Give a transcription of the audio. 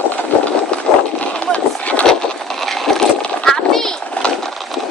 Apik.